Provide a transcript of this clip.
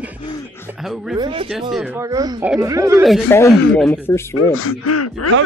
How Rivet get here? How did I find you on the first run?